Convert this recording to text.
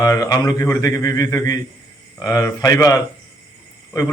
আর আমলকি, হরিতকি, বিভীতকি আর ফাইবার, ওইগুলো।